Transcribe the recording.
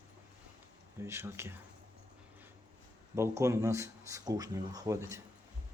Вішалки. Балкон у нас з кухні виходить.